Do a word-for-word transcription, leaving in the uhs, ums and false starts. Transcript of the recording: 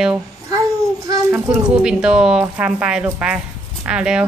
ว ทำทำ ทำคุณครูปิ่นโตทำไปลูกไปอ่าเร็ว